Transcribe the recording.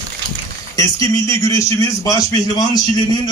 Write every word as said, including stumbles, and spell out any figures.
Eski milli güreşimiz Başpehlivan Şile'nin